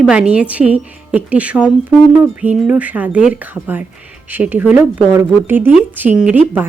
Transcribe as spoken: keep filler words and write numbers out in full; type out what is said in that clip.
বানিয়েছি একটি সম্পূর্ণ ভিন্ন স্বাদের খাবার, সেটি হলো বরবটি দিয়ে চিংড়ি।